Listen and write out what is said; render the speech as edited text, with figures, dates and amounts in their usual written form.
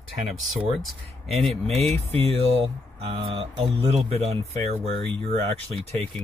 Ten of Swords, and it may feel a little bit unfair where you're actually taking